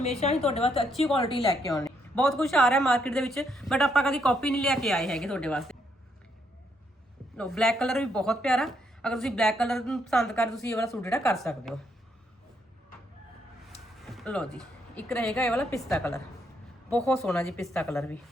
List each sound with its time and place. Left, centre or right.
0.2 s a woman's voice: centre
0.9 s speech: centre
7.3 s speech: centre
14.0 s a woman's voice: centre